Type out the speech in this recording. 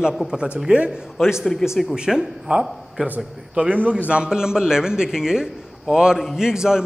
आपको पता चल गए और इस तरीके से क्वेश्चन आप कर सकते हैं। तो अभी हम लोग एग्जाम्पल नंबर 11 देखेंगे और ये